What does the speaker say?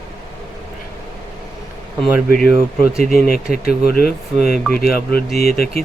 আমার ভিডিও প্রতিদিন একটা একটা করে ভিডিও আপলোড দিয়ে থাকি।